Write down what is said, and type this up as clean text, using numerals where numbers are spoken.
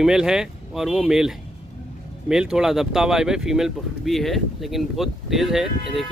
Female है और वो मेल है। मेल थोड़ा दबता हुआ है भाई, फीमेल भी है लेकिन बहुत तेज़ है। ये देखिए।